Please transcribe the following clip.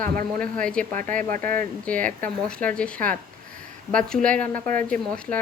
আমার মনে হয় যে পাটায় বাটার যে একটা মশলার যে স্বাদ বা চুলায় রান্না করার যে মশলার।